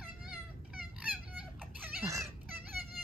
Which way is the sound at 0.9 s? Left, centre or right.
Centre.